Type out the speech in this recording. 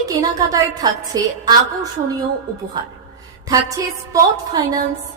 কেনাকাটায় থাকছে আকর্ষণীয় উপহার, থাকছে স্পট ফাইন্যান্স।